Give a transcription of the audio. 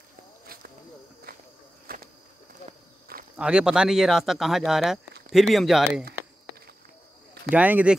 आगे पता नहीं ये रास्ता कहाँ जा रहा है, फिर भी हम जा रहे हैं, जाएंगे देख।